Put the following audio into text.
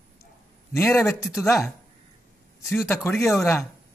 ನೇರ ವ್ಯಕ್ತಿತ್ವದ ಶ್ರೀಯುತ ಕೊಡ್ಗಿಯವರ.